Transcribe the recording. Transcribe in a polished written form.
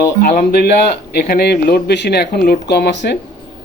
আলহামদুলিল্লাহ এখানে লোড বেশি না, এখন লোড কম আছে।